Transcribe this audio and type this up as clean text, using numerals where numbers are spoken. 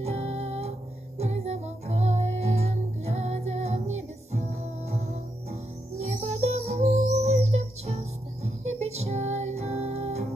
Мы замолкаем, глядя в небеса. Не потому ль так часто и печально.